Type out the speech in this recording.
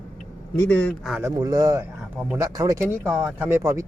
นิดนึงแล้วหมุนเลยพอหมุนละครั้งละแค่นี้ก่อนถ้าไม่พอพี่